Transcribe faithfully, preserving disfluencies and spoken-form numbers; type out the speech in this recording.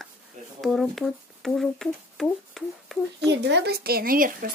Пуру-пу, пуру-пу, пу, пу, пу. Ир, давай быстрее, наверх просто.